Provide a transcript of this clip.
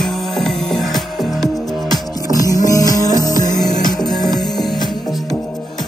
Away. You keep me in a state of daze.